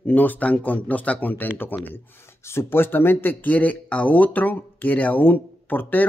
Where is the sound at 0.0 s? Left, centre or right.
Left.